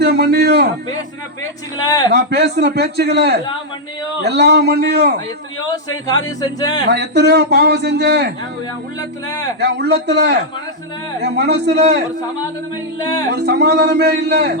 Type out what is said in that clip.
மன்னியும். நான் பேசின பேச்சுகளை, நான் பேசின பேச்சுகளை எல்லாம் மன்னியும். எல்லாம் மன்னியும். நான் எத்தனையோ காரியம் செஞ்சேன். நான் எத்தனையோ பாவம் செஞ்சேன். என் உள்ளத்துல, என் உள்ளத்துல, என் மனசுல, என் மனசுல ஒரு சமாதானமே இல்ல. ஒரு சமாதானமே இல்ல.